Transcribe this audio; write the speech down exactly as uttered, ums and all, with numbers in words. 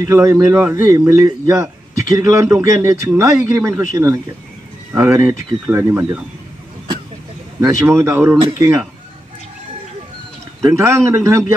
Tikrikilla M L A M L A ya Tikrikilla dongke ne chingna agreement ko sina nangke agane Tikrikillani manderang nasimang da urun kinga dengtang dengtang.